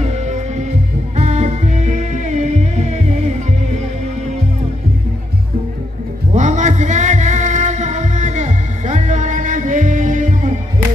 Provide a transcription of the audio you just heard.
Wa maslana Muhammad sallu ala Nabi.